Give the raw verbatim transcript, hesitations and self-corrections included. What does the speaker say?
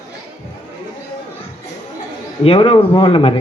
ఎవరో ఒకరు పోవాలి మరి.